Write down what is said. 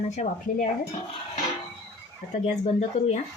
अशा वाफलेल्या आहेत. आता गॅस बंद करूया.